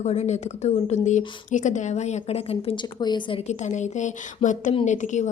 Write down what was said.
కూడా నెతుకుతూ ఉంటుంది. ఇక దేవా ఎక్కడ కనిపించకపోయేసరికి తనైతే మొత్తం నెతికి.